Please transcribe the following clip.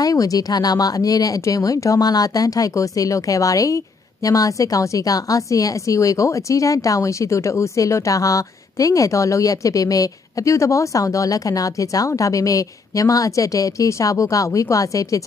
ရေးဝန်ကြီးဌာနမှ အမြဲတမ်းအတွင်းဝန် ဒေါ်မာလာသန်းထိုက်ကို စေလွှတ်ခဲ့ပါတယ်။ မြန်မာစစ်ကောင်စီက အာဆီယံအစည်းအဝေးကို အကြီးတန်းတာဝန်ရှိသူတဦး စေလွှတ်တာဟာ သေးငယ်သောလုပ်ရပ်ဖြစ်ပေမဲ့ အပြုသဘောဆောင်သောလက္ခဏာဖြစ်ကြောင်း၊ ဒါပေမဲ့ မြန်မာအကျပ်အတည်းအဖြေရှာဖို့က ဝေးကွာဆဲဖြစ်